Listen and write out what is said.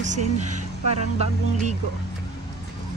Parang bagong ligo.